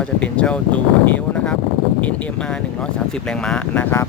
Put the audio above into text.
ก็จะเป็นเจ้าตัวเอลนะครับ NMR 130 แรงม้านะครับ